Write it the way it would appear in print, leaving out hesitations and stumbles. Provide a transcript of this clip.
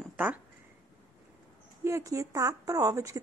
tá? E aqui tá a prova de que